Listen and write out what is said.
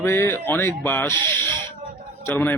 অনেক বাস চরমোনাই।